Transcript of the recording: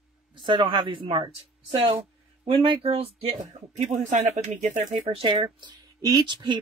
So I don't have these marked. So when my girls get, people who signed up with me get their paper share, each